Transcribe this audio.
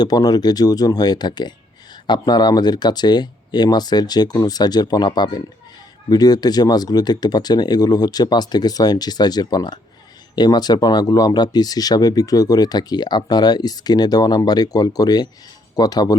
15 KG ওজন হয়ে থাকে। আপনারা আমাদের কাছে এ মাছের যে কোনো সাইজের পোনা পাবেন। ভিডিওতে যে মাছগুলো দেখতে পাচ্ছেন, এগুলো হচ্ছে 5 থেকে 6 ইঞ্চি সাইজের পোনা। এই মাছের পোনাগুলো আমরা পিস হিসাবে বিক্রয় করে থাকি। আপনারা স্ক্রিনে দেওয়া নাম্বারে কল করে কথা বলে।